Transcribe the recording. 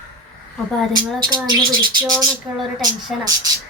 അപ്പോൾ അതുങ്ങളൊക്കെ വന്ന് പിടിക്കുമോ എന്നൊക്കെ ഉള്ളൊരു ടെൻഷനാണ്.